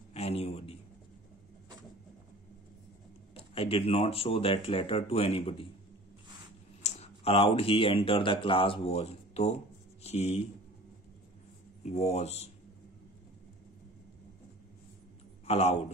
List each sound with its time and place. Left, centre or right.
0.1 s a sound: left
3.3 s speech: left
6.8 s speech: left
11.8 s speech: left
15.4 s speech: left